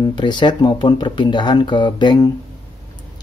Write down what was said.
Preset maupun perpindahan ke bank.